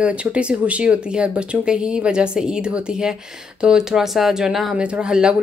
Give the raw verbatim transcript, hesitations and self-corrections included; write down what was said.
छोटी सी खुशी होती है, बच्चों के ही वजह से ईद होती है। तो थोड़ा सा जो है ना हमने थोड़ा हल्ला।